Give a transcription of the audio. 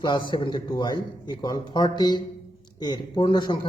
Plus 72y equal 40 এর পূর্ণ সংখ্যা।